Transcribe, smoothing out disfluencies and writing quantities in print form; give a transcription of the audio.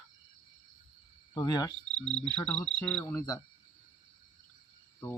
তো ভিউয়ার্স, বিষয়টা হচ্ছে উনি যায় তো।